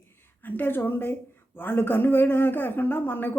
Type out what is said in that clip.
అంటే చూడండి, వాళ్ళు కన్ను వేయడమే కాకుండా మన.